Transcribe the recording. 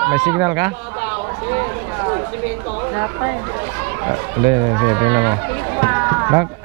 May signal ka? Dapat. Ah, hindi, sige, tingnan mo.